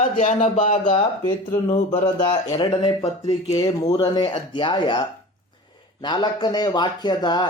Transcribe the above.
ಧ್ಯಾನ ಭಾಗ ಪೇತ್ರನು ಬರೆದ ಎರಡನೇ ಪತ್ರಿಕೆ 3ನೇ ಅಧ್ಯಾಯ 4ನೇ ವಾಕ್ಯದ.